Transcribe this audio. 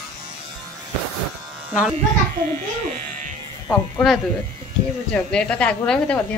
ନହେଲେ କଙ୍କଡ଼ା ତୁ କିଏ ବୁଝ, ଏଟା ଆଗରୁ ରହିବ, ଅଧିକା।